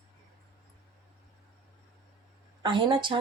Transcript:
आहे ना छान?